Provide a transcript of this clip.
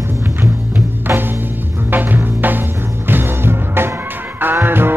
I know.